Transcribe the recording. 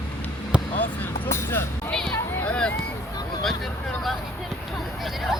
Aferin, çok güzel. Evet. Ben görmüyorum lan.